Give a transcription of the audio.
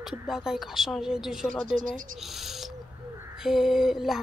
Tout bagay ka chanje du jour au lendemain. E la.